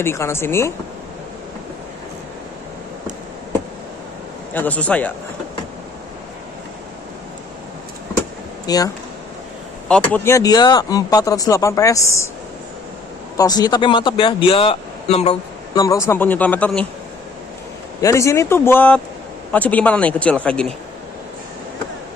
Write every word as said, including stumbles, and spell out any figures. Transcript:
Di kanan sini. Ini agak susah ya. Ini ya. Outputnya dia empat ratus delapan P S. Torsinya tapi mantap ya, dia enam ratus enam puluh newton meter nih. Ya di sini tuh buat laci penyimpanan nih kecil kayak gini.